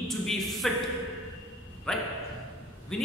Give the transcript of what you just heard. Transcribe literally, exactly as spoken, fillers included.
To be fit, right? We